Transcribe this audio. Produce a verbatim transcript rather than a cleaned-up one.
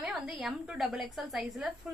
வந்து M to double XL சைஸ்ல full.